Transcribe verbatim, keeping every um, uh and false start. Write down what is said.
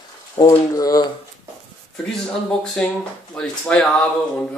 Und äh, für dieses Unboxing, weil ich zwei habe und